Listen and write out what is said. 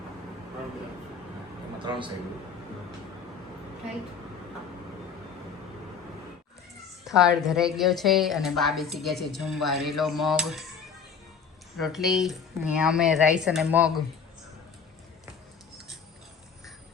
એમાં ત્રણ side. Right. થાળ ધરાઈ ગયો છે અને બા બેસી ગયા છે જમવા. રેલો, મગ, રોટલી ને અમે રાઈસ અને મગ.